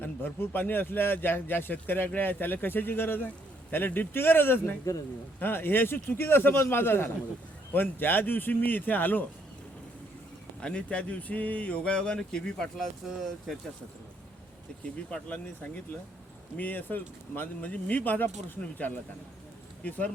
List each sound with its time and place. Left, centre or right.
0.0 s a man's voice: left
10.6 s speech: centre
15.1 s a man's voice: centre